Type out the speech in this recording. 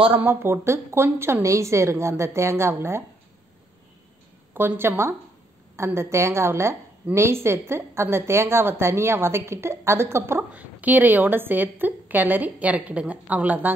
ஓரமாக போட்டு கொஞ்சம் நெய் சேருங்க. அந்த தேங்காவில் கொஞ்சமாக அந்த தேங்காவில் நெய் சேர்த்து அந்த தேங்காவை தனியாக வதக்கிட்டு அதுக்கப்புறம் கீரையோடு சேர்த்து கிளறி இறக்கிடுங்க. அவ்வளோதான்.